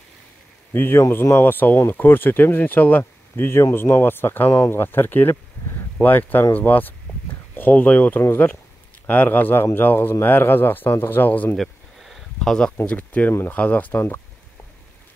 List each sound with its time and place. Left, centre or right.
0.7 s speech: left
11.5 s a sound: centre
12.8 s speech: left